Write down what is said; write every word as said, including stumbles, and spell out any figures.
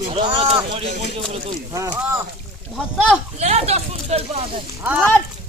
ধর তো। লে দশ কুইন্টাল পাওয়া যায়। ধর।